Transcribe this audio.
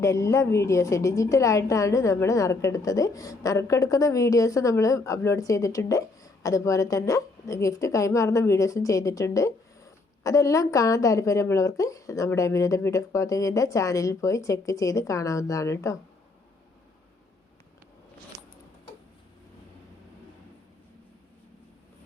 എല്ലാ വീഡിയോസും ഡിജിറ്റലായിട്ടാണ് നമ്മൾ നറുക്കെടുത്തത്. നറുക്കെടുക്കുന്ന വീഡിയോസ് നമ്മൾ അപ്ലോഡ് ചെയ്തിട്ടുണ്ട്. അതുപോലെ തന്നെ ഗിഫ്റ്റ് കൈമാറുന്ന വീഡിയോസും ചെയ്തിട്ടുണ്ട്. അതെല്ലാം കാണാൻ താല്പര്യമുള്ളവർക്ക് നമ്മുടെ അമീന ബ്യൂട്ടി ഓഫ് ക്ലോത്തിങ്ങിന്റെ ചാനലിൽ പോയി ചെക്ക് ചെയ്ത് കാണാവുന്നതാണ് കേട്ടോ.